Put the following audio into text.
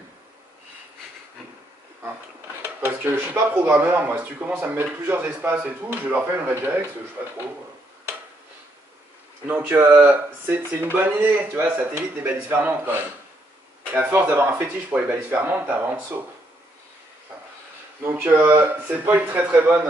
Hein? Parce que je suis pas programmeur, moi. Si tu commences à me mettre plusieurs espaces et tout, je leur fais une regex, je sais pas trop. Donc c'est une bonne idée, tu vois, ça t'évite les balises fermantes quand même. Et à force d'avoir un fétiche pour les balises fermantes, t'inventes SOAP. Donc c'est pas une très très bonne.